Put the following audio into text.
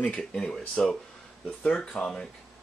Anyway, so the third comic